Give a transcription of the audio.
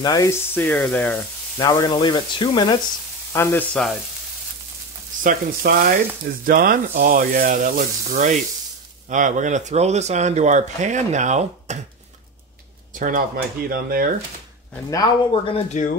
Nice sear there. Now we're gonna leave it 2 minutes on this side. Second side is done. Oh yeah, that looks great. All right, we're gonna throw this onto our pan now. Turn off my heat on there. And now what we're gonna do